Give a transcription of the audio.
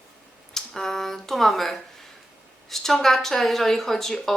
Tu mamy ściągacze, jeżeli chodzi o